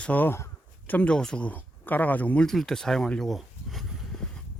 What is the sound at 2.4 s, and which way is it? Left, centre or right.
Speech, centre.